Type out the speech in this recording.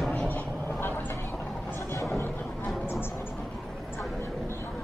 아버지는 소녀.